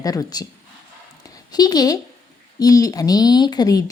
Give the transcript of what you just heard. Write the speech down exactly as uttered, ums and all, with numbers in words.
ರುಚಿ. ಹೀಗೆ ಇಲ್ಲಿ ಅನೇಕ ರೀತಿ.